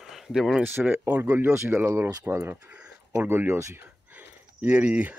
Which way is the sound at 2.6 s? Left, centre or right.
Centre.